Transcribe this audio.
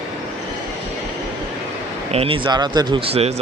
Any জারাতে ঢুকছে।